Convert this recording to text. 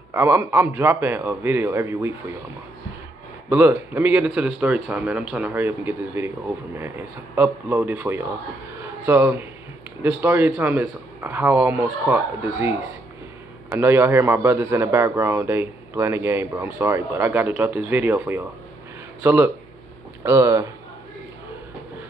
I'm dropping a video every week for y'all, man. But look, let me get into the story time, man. I'm trying to hurry up and get this video over, man. It's uploaded for y'all. So, the story time is how I almost caught a disease. I know y'all hear my brothers in the background. They playing the game, bro. I'm sorry, but I got to drop this video for y'all. So look,